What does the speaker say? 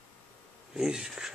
Jesus.